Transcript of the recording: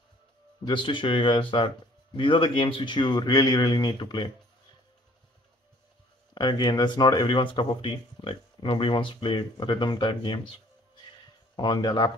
Just to show you guys that these are the games which you really, really need to play. Again, that's not everyone's cup of tea. Like, nobody wants to play rhythm type games on their laptop.